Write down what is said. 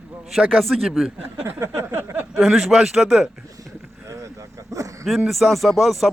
Şakası gibi. Dönüş başladı. Evet, hakikaten. 1 Nisan sabahı.